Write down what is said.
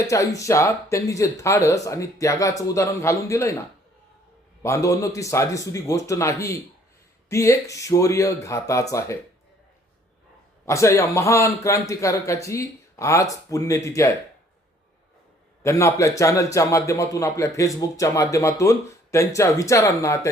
आयुष्यात त्यांनी जे धाडस आणि त्यागाचं उदाहरण घालून दिलंय ना बांधवांनो, ती साधीसुधी गोष्ट नाही, ती एक शौर्य गाथाच आहे. अशा या महान क्रांतिकारकाची आज पुण्यतिथी आहे. त्यांना आपल्या चॅनलच्या माध्यमातून, आपल्या फेसबुकच्या माध्यमातून त्यांच्या विचारांना.